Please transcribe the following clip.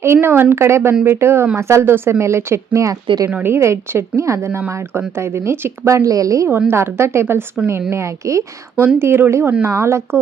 ಇನ್ನು ಒಂದು ಕಡೆ ಬಂದುಬಿಟ್ಟು ಮಸಾಲೆ ದೋಸೆ ಮೇಲೆ ಚಟ್ನಿ ಹಾಕ್ತೀರಿ ನೋಡಿ, ರೆಡ್ ಚಟ್ನಿ, ಅದನ್ನು ಮಾಡ್ಕೊತಾ ಇದ್ದೀನಿ. ಚಿಕ್ಕ ಬಾಣಲೆಯಲ್ಲಿ ಒಂದು ಅರ್ಧ ಟೇಬಲ್ ಸ್ಪೂನ್ ಎಣ್ಣೆ ಹಾಕಿ, ಒಂದು ಈರುಳ್ಳಿ, ಒಂದು 4.